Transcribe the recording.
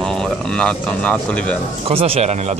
Un alto livello. Cosa c'era nella